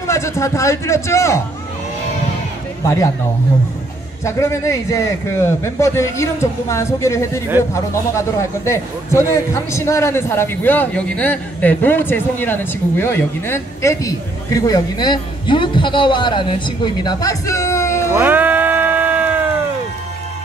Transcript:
맞아, 다 드렸죠? 말이 안 나와. 자, 그러면은 이제 그 멤버들 이름 정도만 소개를 해드리고 바로 넘어가도록 할 건데, 저는 강신화라는 사람이고요. 여기는 네, 노재성이라는 친구고요. 여기는 에디, 그리고 여기는 유카가와라는 친구입니다. 박수! 와!